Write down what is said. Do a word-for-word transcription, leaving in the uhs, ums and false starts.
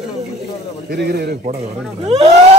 இரு இரு இரு போடாத.